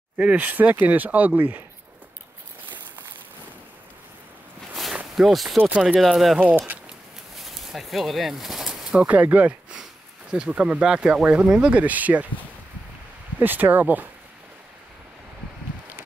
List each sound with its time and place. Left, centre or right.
0.2 s speech: centre
5.1 s speech: centre
5.6 s speech: centre
5.9 s speech: centre
7.3 s bird: centre
9.0 s speech: centre
13.4 s speech: right